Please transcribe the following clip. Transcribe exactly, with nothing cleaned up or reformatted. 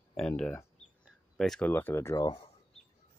And uh, basically luck of the draw.